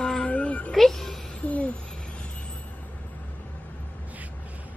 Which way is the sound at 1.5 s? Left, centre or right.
Left.